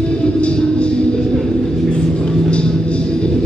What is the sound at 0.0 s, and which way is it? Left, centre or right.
Music, left.